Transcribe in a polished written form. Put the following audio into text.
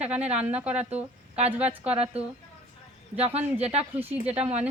সেখানে রান্না করাতো, কাজবাজ করাতো, যখন যেটা খুশি যেটা মনে।